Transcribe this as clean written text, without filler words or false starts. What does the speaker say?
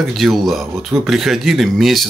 Как дела? Вот вы приходили месяц.